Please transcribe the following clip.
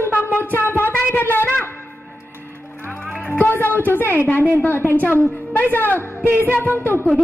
Bằng một tràng pháo tay thật lớn ạ. Cô dâu chú rể đã nên vợ thành chồng. Bây giờ thì theo phong tục của